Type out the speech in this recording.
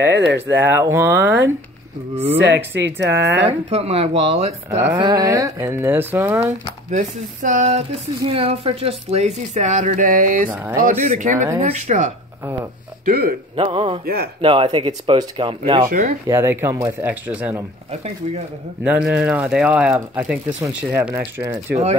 Okay, there's that one. Ooh. Sexy time. So I can put my wallet stuff in it. And this one. This is you know, for just lazy Saturdays. Nice, oh, dude, it came with an extra. Dude. No. Yeah. No, I think it's supposed to come. Are you sure? Yeah, they come with extras in them. I think we got the hook. No, no, no, no. They all have. I think this one should have an extra in it, too. Oh,